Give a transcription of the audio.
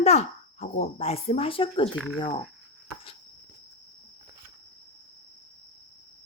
하고 말씀하셨거든요.